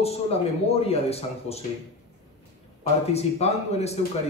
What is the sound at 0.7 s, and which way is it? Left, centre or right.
Speech, centre.